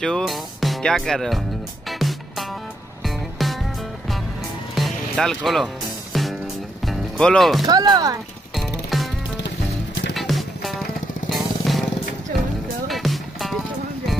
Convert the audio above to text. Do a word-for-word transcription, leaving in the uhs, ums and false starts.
क्या कर रहे हो? चल खोलो खोलो खोलो।